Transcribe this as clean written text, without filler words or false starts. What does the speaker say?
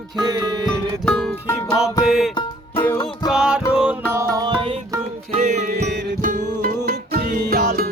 দুঃখের দুঃখী ভাবে কেউ কারো নয়, দুঃখের দুঃখী।